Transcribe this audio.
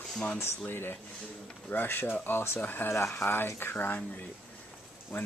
Months later. Russia also had a high crime rate. When